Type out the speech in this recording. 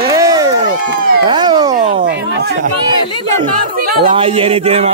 ¡Vamos! La Jenny tiene más.